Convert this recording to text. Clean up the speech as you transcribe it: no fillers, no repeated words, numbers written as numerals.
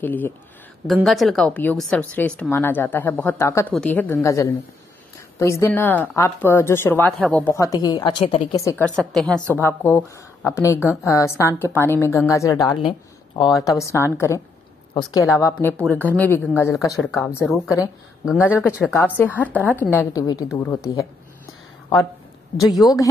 के लिए गंगा जल का उपयोग सर्वश्रेष्ठ माना जाता है। बहुत ताकत होती है गंगा जल में। तो इस दिन आप जो शुरुआत है वो बहुत ही अच्छे तरीके से कर सकते हैं। सुबह को अपने स्नान के पानी में गंगा जल डाल लें और तब स्नान करें। उसके अलावा अपने पूरे घर में भी गंगा जल का छिड़काव जरूर करें। गंगा जल के छिड़काव से हर तरह की नेगेटिविटी दूर होती है। और जो योग है।